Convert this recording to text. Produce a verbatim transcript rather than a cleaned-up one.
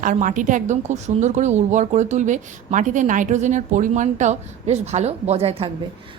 আর মাটিটা একদম খুব সুন্দর করে উর্বর করে তুলবে, মাটিতে নাইট্রোজেনের পরিমাণটাও বেশ ভালো বজায় থাকবে।